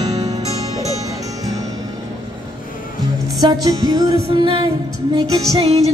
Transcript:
It's such a beautiful night to make a change.